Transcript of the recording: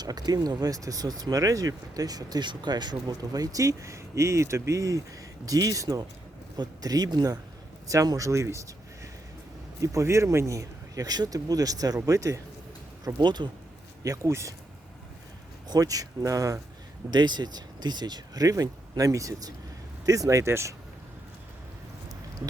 Активно вести соцмережі про те, що ти шукаєш роботу в IT і тобі дійсно потрібна ця можливість. І повір мені, якщо ти будеш це робити, роботу якусь, хоч на 10 тисяч гривень на місяць, ти знайдеш.